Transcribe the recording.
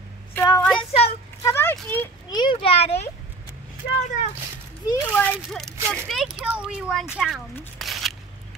So how about you, Daddy, show the viewers the big hill we went down.